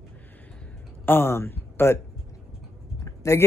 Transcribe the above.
But again,